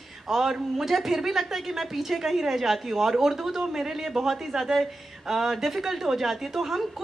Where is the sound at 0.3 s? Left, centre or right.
Centre.